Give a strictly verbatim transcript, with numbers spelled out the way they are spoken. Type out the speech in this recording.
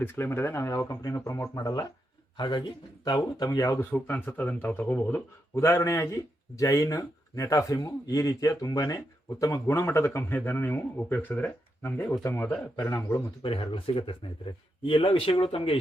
Disclaimer ಇದೆ, ನಾವು ಯಾವ ಕಂಪ್ನಿನೂ ಪ್ರಮೋಟ್ ಮಾಡಲ್ಲ. ಹಾಗಾಗಿ ತಾವು ತಮಗೆ ಯಾವುದು ಸೂಕ್ತ ಅನ್ಸುತ್ತೆ ಅದನ್ನು ತಾವು ತಗೋಬಹುದು. ಉದಾಹರಣೆಯಾಗಿ ಜೈನ್, ನೆಟಾಫಿಮು ಈ ರೀತಿಯ ತುಂಬಾ ಉತ್ತಮ ಗುಣಮಟ್ಟದ ಕಂಪ್ನಿಯದನ್ನು ನೀವು ಉಪಯೋಗಿಸಿದ್ರೆ ನಮಗೆ ಉತ್ತಮವಾದ ಪರಿಣಾಮಗಳು ಮತ್ತು ಪರಿಹಾರಗಳು ಸಿಗುತ್ತೆ ಸ್ನೇಹಿತರೆ. ಈ ಎಲ್ಲ ವಿಷಯಗಳು ತಮಗೆ.